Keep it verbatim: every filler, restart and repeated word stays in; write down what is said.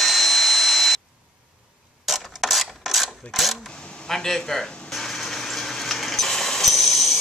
I'm Dave Barrett.